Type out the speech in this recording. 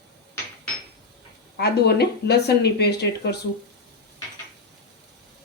આદુ અને લસણની પેસ્ટ એડ કરશું.